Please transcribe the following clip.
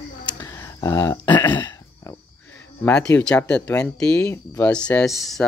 Matthew chapter 20 verses